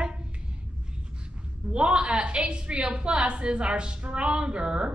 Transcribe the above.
H3O plus is our stronger.